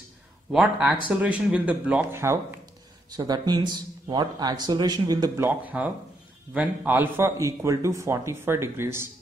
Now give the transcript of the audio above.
What acceleration will the block have? So that means what acceleration will the block have when alpha equal to 45 degrees?